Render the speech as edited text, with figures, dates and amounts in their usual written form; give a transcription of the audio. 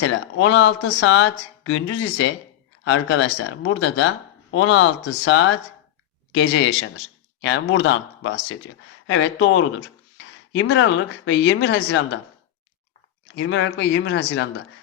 Mesela 16 saat gündüz ise arkadaşlar burada da 16 saat gece yaşanır. Yani buradan bahsediyor. Evet, doğrudur. 21 Aralık ve 21 Haziran'da 20 Aralık ve 21 Haziran'da.